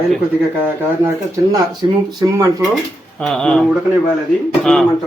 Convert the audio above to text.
Oil కొద్దిగా కారినాక చిన్న SIM మంటలో మనం ఉడకనివ్వాలి. అది చిన్న మంట.